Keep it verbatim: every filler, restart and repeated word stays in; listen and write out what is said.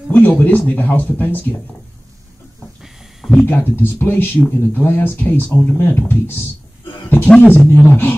We over this nigga house for Thanksgiving. He got the display shoe in a glass case on the mantelpiece. The kids in there like,